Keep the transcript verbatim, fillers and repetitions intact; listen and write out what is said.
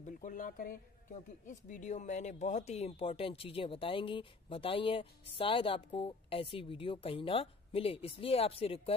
बिल्कुल ना करें, क्योंकि इस वीडियो में मैंने बहुत ही इंपॉर्टेंट चीज़ें बताएंगी बताई हैं, शायद आपको ऐसी वीडियो कहीं ना मिले, इसलिए आपसे रिक्वेस्ट।